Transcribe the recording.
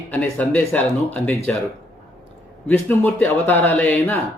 అనే సందేశాలను అందించారు. విష్ణుమూర్తి అవతారాలే అయిన.